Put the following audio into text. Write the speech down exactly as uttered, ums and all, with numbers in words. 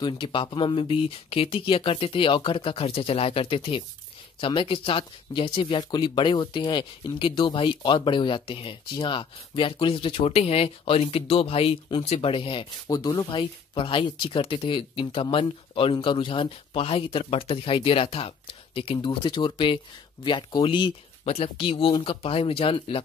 तो इनके papa mummy भी खेती किया करते थे और घर का खर्चा चलाया करते थे। समय के साथ जैसे विराट कोहली बड़े होते हैं, इनके दो भाई और बड़े हो जाते हैं। जी हाँ, विराट कोहली सबसे छोटे हैं और इनके दो भाई उनसे बड़े हैं। वो दोनों भाई पढ़ाई अच्छी करते थे, इनका मन और उनका रुझान पढ़ाई की तरफ बढ़ता दिखाई दे रहा था। लेकिन दूसरे छोर पे विराट कोहली मतलब कि वो उनका पढ़ाई में रुझान लग।